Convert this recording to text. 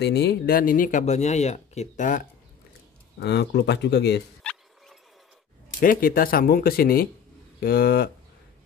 Ini dan ini kabelnya ya kita kelupas juga guys. Oke, kita sambung ke sini ke.